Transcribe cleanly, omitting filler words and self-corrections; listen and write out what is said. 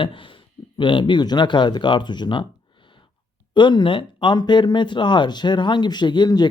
Bir ucuna kaydık, artı ucuna. Önüne ampermetre hariç herhangi bir şey gelince.